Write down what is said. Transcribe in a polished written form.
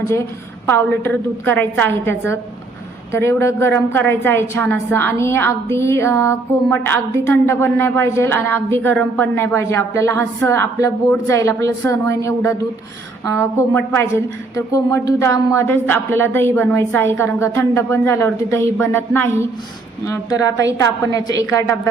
म्हणजे पाव लिटर दूध करायचं आहे त्याचं. तर एवढं गरम करायचं आहे छान असं आणि अगदी कोमट, अगदी थंड पण नाही पाहिजे आणि अगदी गरम पण नाही पाहिजे. आपल्याला हा आपला बोट जाईल, आपल्याला सहन होईल एवढं दूध कोमट पाहिजे. तर कोमट दुधामध्येच आपल्याला दही बनवायचं आहे, कारण का थंड पण झाल्यावरती दही बनत नाही. तर आता इथं आपण याच्या एका डब्यात.